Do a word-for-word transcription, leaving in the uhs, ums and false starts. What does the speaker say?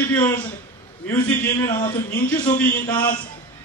ཡོད ཟེར། Music game ལ ང ཚོ ཉིང བཅུད བཟོ གི ཡིན ད།